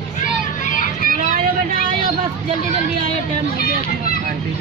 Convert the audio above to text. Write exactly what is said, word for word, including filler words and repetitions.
चलो आयो बेटा आयो, बस जल्दी जल्दी आयो, टाइम हो गया तुम्हारा।